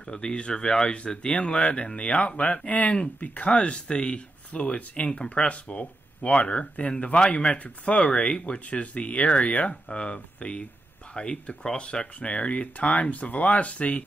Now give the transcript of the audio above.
So these are values at the inlet and the outlet. And because the fluid's incompressible, water, then the volumetric flow rate, which is the area of the pipe, the cross-section area, times the velocity,